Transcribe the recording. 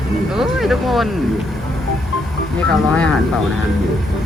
เอ้ยทุกคน นี่ครับเราให้อาหารเต่านะฮะ